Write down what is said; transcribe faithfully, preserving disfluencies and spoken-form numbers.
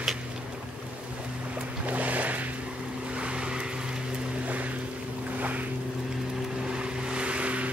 (no speech)